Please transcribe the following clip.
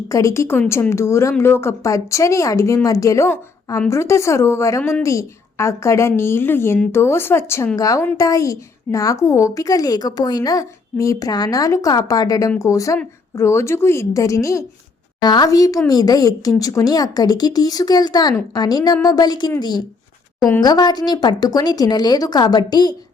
ఇక్కడికి కొంచెం దూరంలో ఒక పచ్చని అడవి మధ్యలో అమృత సరోవరం ఉంది. అక్కడ నీళ్లు ఎంతో స్వచ్ఛంగా ఉంటాయి. నాకు ఓపిక లేకపోయినా మీ ప్రాణాలు కాపాడడం కోసం రోజుకు ఇద్దరిని నా వీపు మీద ఎక్కించుకుని అక్కడికి తీసుకెళ్తాను అని నమ్మబలికింది. కొంగ వాటిని పట్టుకొని తినలేదు కాబట్టి.